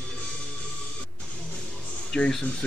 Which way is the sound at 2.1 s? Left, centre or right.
Centre.